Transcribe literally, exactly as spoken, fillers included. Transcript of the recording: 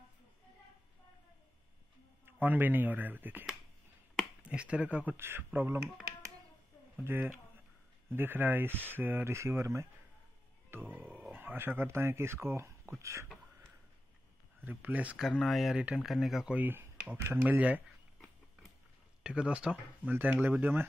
On भी नहीं हो रहा है। देखिए इस तरह का कुछ प्रॉब्लम मुझे दिख रहा है इस रिसीवर में। तो आशा करता है कि इसको कुछ रिप्लेस करना या रिटर्न करने का कोई ऑप्शन मिल जाए। ठीक है दोस्तों, मिलते हैं अगले वीडियो में।